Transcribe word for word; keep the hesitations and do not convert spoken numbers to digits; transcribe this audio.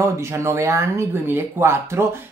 diciannove anni, duemilaquattro.